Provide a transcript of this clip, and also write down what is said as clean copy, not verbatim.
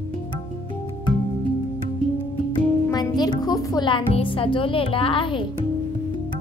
मंदिर खूप फुलांनी सजवलेलं आहे.